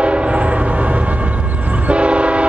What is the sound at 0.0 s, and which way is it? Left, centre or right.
Train horn, right.